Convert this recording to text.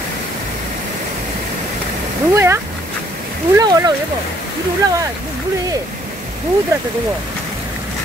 농어야? 올라와, 올라와, 여보. 이리 올라와. 물이 농어 들어왔어, 농어.